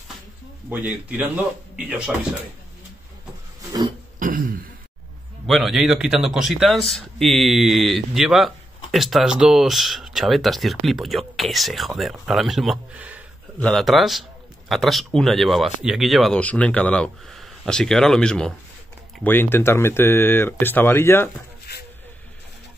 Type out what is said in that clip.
Voy a ir tirando y ya os avisaré. Bueno, ya he ido quitando cositas y lleva estas dos chavetas, circlipo, yo qué sé, joder, ahora mismo. La de atrás, atrás una llevaba y aquí lleva dos, una en cada lado. Así que ahora lo mismo. Voy a intentar meter esta varilla.